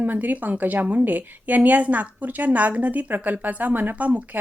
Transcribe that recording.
मंत्री पंकजा मुंडे यांनी आज नागपूरच्या नागनदी प्रकल्पाचा मनपा मुख्यालयात.